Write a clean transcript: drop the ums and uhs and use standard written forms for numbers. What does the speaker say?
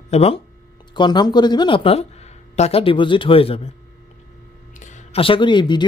এবং কনফার্ম করে দিবেন, আপনার টাকা ডিপোজিট হয়ে যাবে। আশা করি এই ভিডিও।